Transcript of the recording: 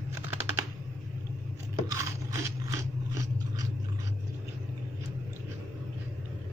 (no speech)